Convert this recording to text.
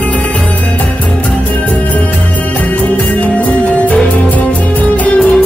(no speech)